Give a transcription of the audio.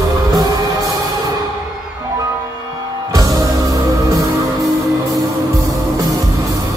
(no speech)